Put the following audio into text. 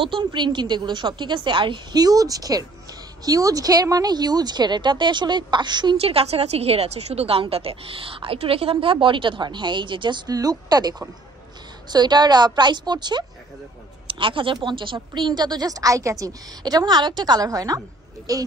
নতুন প্রিন্ট কিন্তু এগুলো সব, ঠিক আছে। আর হিউজ ঘের, হিউজ ঘের মানে হিউজ ঘের। এটাতে আসলে 500 ইঞ্চির কাছাকাছি ঘের আছে শুধু গাউনটাতে। একটু রেখে দেন ভাইয়া, বডিটা ধরেন। হ্যাঁ, এই যে জাস্ট লুকটা দেখুন। সো এটার প্রাইস পড়ছে 1050। আর প্রিন্টটা তো just eye catching. এটা মনে হয় আরো একটা কালার হয় না? এই।